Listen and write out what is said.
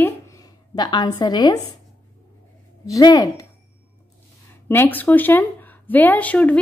The answer is red. Next question, where should we